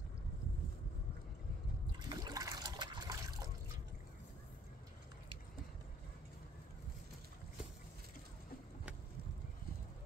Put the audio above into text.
(no speech)